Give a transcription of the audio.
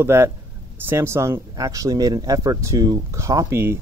That Samsung actually made an effort to copy